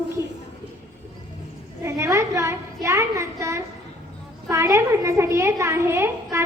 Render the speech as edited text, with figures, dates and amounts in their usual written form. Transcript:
धन्यवाद रॉय. यानंतर पाढे म्हणण्यासाठी येत आहे.